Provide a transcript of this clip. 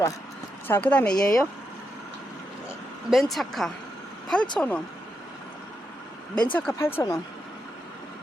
자, 그 다음에 얘요. 멘차카 8,000원. 멘차카 8,000원.